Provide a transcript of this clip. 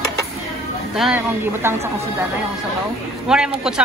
Ito na akong gibutang sa akong sudan ay akong sabaw. Wala mong kutsara.